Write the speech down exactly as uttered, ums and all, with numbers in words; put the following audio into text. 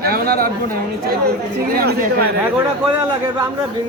এখন আর আটবো না, উনি চাই। ওটা করে লাগে আমরা।